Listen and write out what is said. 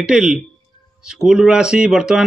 Little ସ୍କୁଲରୁ ଆସି ବର୍ତ୍ତମାନ।